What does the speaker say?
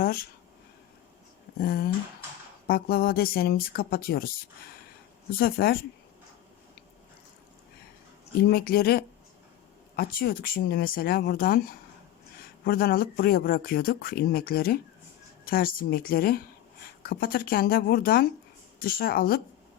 Baklava desenimizi kapatıyoruz. Bu sefer ilmekleri açıyorduk şimdi mesela buradan. Buradan alıp buraya bırakıyorduk ilmekleri. Ters ilmekleri. Kapatırken de buradan dışa alıp.